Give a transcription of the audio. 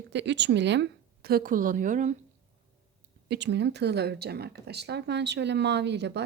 3 milim tığ kullanıyorum. 3 milim tığla öreceğim arkadaşlar. Ben şöyle mavi ile